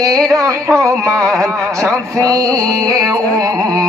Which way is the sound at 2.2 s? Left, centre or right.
Right.